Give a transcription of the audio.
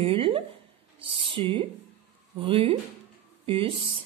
Ul, su, ru, us.